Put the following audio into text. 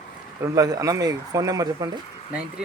2 లక్షలు. అన్న, మీ phone number చెప్పండి. 93.